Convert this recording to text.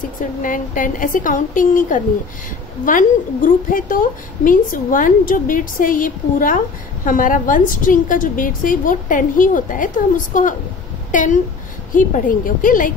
6, 7, 9, 10 ऐसे काउंटिंग नहीं करनी है। वन ग्रुप है तो मीन्स वन जो बिट्स है, ये पूरा हमारा वन स्ट्रिंग का जो बिट्स है वो 10 ही होता है, तो हम उसको 10 ही पढ़ेंगे। Okay, like.